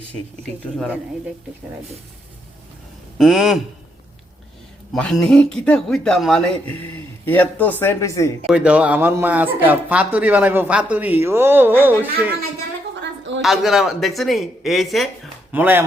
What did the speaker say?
এটা একটু সরাও। এটা একটু সরাই দিই। মানে কিতা কইতা, মানে এত সেন্ট হইছে। ওই দাও, আমার মা আজকা ফাতুরি বানাইবো, ফাতুরি। ও ও সে আজকে দেখছো নি, এই যে মোলাই।